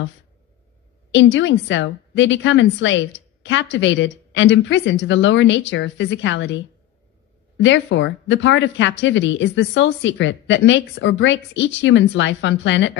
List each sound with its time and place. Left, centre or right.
1.1 s speech: left